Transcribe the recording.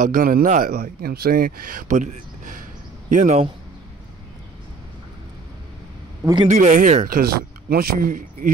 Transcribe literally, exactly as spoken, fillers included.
A gun or not, like, you know what I'm saying? But, you know, we can do that here, because once you, you